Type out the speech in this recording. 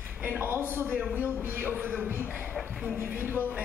And also there will be over the week individual.